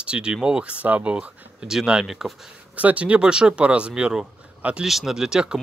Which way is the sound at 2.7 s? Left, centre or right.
Right.